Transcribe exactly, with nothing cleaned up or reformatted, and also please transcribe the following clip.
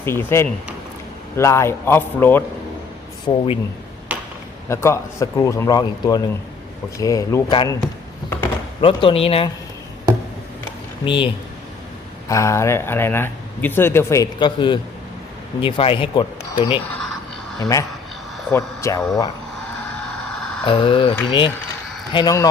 สี่ เส้น ลาย off road four wheel แล้วก็สกรูสำรองอีกตัวหนึ่งโอเค รู้กัน รถตัวนี้นะ มีอ่าอะไรอะไรนะ user interface ก็คือมีไฟให้กดตัวนี้ เห็นไหมโคตรแจ๋วอ่ะ เออ ทีนี้ให้น้องๆ